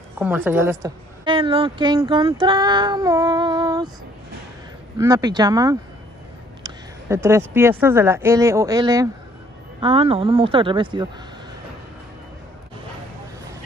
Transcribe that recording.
Como el cereal este. En lo que encontramos. Una pijama de 3 piezas de la LOL. Ah, no, no me gusta el revestido.